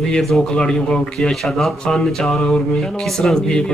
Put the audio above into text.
लिए 2 खिलाड़ियों को आउट किया। शादाब खान ने 4 ओवर में 21 रन दिए।